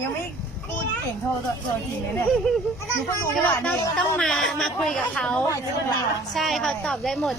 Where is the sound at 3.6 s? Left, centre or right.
Centre.